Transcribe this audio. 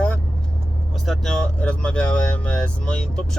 Ostatnio rozmawiałem z moim poprzednim.